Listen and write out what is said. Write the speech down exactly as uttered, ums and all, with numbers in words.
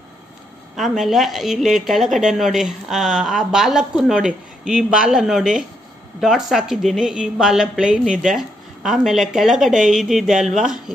ಆಮೇಲೆ ಇಲ್ಲಿ ಕೆಳಗಡೆ ನೋಡಿ, ಆ ಬಾಲಕ್ಕೂ ನೋಡಿ, ಈ ಬಾಲ ನೋಡಿ ಡಾಟ್ಸ್ ಹಾಕಿದ್ದೀನಿ, ಈ ಬಾಲ ಪ್ಲೈನ್ ಇದೆ. ಆಮೇಲೆ ಕೆಳಗಡೆ ಇದಿದೆ ಅಲ್ವಾ.